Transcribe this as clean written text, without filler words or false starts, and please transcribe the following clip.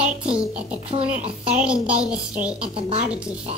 13th at the corner of 3rd and Davis Street at the Barbecue Fest.